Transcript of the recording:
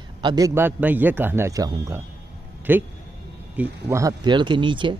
अब एक बात मैं ये कहना चाहूँगा, ठीक, कि वहाँ पेड़ के नीचे।